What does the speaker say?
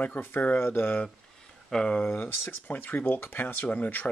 Microfarad 6.3 volt capacitor that I'm going to try